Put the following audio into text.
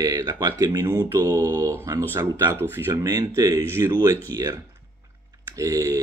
Da qualche minuto hanno salutato ufficialmente Giroud e Kjaer. E